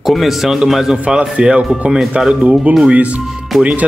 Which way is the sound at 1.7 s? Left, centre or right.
Centre.